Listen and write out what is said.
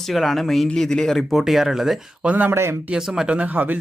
പോസ്റ്റുകളാണ് mainly ഇതിൽ report ചെയ്യാറുള്ളത്. ഒന്ന് നമ്മുടെ MTSും മറ്റൊന്ന് ഹവിൽ.